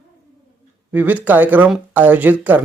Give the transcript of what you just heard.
विविध कार्यक्रम आयोजित करण्यात.